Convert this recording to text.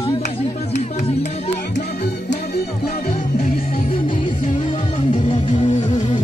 बाजि बाजि बाजि लाबो लाबो लाबो लाबो बैसागुनि जौआ लांगो लाबो।